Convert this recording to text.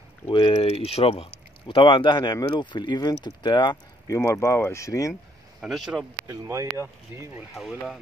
ويشربها. وطبعا ده هنعمله في ال event بتاع يوم 24. هنشرب المية دي ونحولها.